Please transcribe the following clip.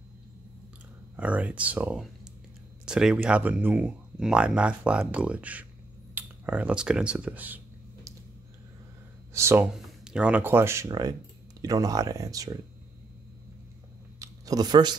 Alright, so today we have a new MyMathLab glitch. Alright, let's get into this. So, you're on a question, right? You don't know how to answer it. So the first